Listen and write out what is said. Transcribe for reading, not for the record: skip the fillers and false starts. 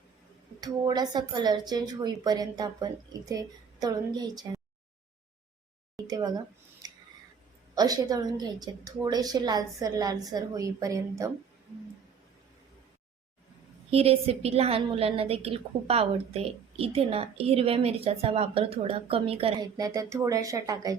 थोडासा colour change होईपर्यंत आपण इथे तळून घ्यायचे आहे. इथे बघा, असे तळून घ्यायचे, थोडेसे लालसर लालसर होईपर्यंत. ही रेसिपी लहान मुलांना देखील खूप आवडते. इथे ना हिरव्या मिरच्याचा वापर थोडा कमी करायचा, नाही तर थोड्याशा टाकायच्या.